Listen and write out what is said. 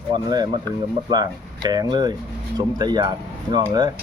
อ่อนเลยมาถึงกับมัดล่างแข็งเลย สมใจอยากพี่น้องเอ้ย